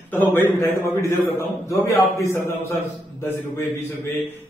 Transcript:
तो भाई मिठाई तो मैं भी डिजर्व करता हूँ। जो भी आपकी श्रद्धा अनुसार 10 रुपए 20 रुपए।